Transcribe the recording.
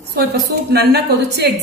So இப்போ soup நல்லா கொதிச்சு.